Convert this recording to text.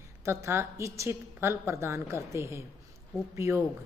तथा इच्छित फल प्रदान करते हैं। उपयोग।